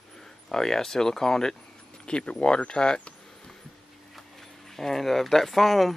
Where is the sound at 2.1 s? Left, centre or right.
Left.